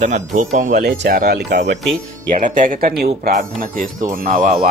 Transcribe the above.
ధూపం వలె చేరాలి. కాబట్టి ఎడతెగక నీవు ప్రార్థన చేస్తూ ఉన్నావా?